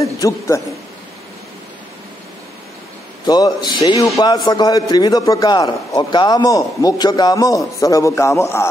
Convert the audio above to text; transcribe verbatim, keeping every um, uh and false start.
युक्त हैं। तो সেই উপাসক হয় ত্রিবিধ প্রকার, অকাম, মোক্ষ কাম, সর্বকাম।